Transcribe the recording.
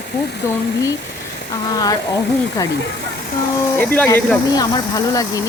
খুব দম্ভী আর অহংকারী। তো একদমই আমার ভালো লাগেনি।